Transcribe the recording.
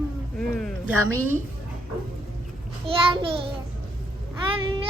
Yummy. Yummy.